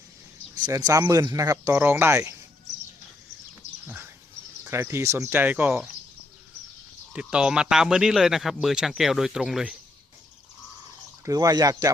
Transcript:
130,000นะครับต่อรองได้ ใครที่สนใจก็ ติดต่อมาตามเบอร์นี้เลยนะครับ เบอร์ช่างแก้วโดยตรงเลย หรือว่าอยากจะ